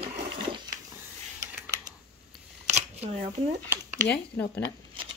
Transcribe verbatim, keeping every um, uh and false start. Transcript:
Can I open it? Yeah, you can open it.